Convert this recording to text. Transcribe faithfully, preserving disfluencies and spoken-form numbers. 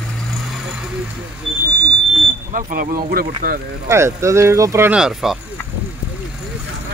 Un'Alfa la possiamo pure portare. No? Eh, te devi comprare un'Alfa.